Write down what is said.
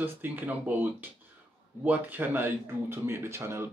Just thinking about what can I do to make the channel